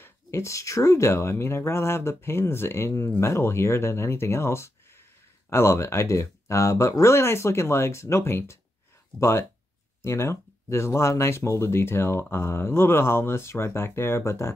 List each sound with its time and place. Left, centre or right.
0.0 s speech: left